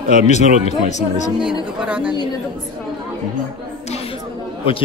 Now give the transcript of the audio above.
Міжнародних мається на увазі. Ні, не до поранених. Ні, не допускали. Окей.